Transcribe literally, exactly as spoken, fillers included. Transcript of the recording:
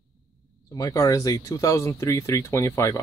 So my car is a two thousand three three twenty-five.